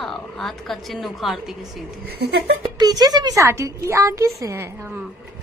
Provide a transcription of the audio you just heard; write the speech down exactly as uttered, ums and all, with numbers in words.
हाथ का चिन्ह उखाड़ती है सीधे। पीछे से भी साटी, ये आगे से है। हाँ।